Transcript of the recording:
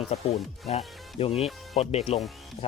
Spool นะฮะอยู่อย่างนี้ปลดเบรกลงนะครั